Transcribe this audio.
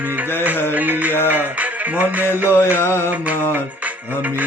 যায় হারিয়া, মনে লয় আমার আমি।